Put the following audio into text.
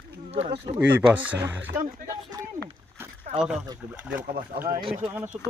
Wih, basar. Awas, awas, awas, dia bakabas. Awas, nah, ini so, anak.